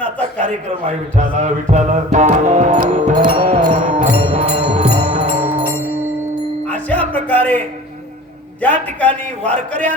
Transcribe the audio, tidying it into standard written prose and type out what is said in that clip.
कार्यक्रम आहे. विठाला विठाला. अशा प्रकारे त्या ठिकाणी वारकऱ्या.